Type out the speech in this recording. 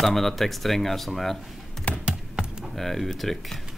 Använda textsträngar som är uttryck.